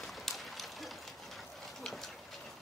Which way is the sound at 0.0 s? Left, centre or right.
Centre.